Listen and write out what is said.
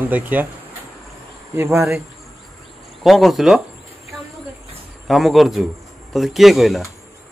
ଦେଖିଆ। ଏ ବାରେ, କ'ଣ କରୁଥିଲ? କାମ କରୁଛୁ? ତୋତେ କିଏ କହିଲା?